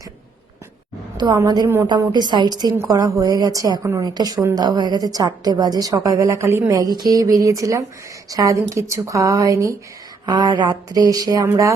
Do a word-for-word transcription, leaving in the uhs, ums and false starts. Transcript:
তো আমাদের মোটামুটি সাইট সিন করা হয়ে গেছে। এখন অনেকটা সন্ধ্যা হয়ে গেছে, চারটে বাজে। সকালবেলা খালি ম্যাগি খেয়েই বেরিয়েছিলাম, সারাদিন কিচ্ছু খাওয়া হয়নি। আর রাত্রে এসে আমরা।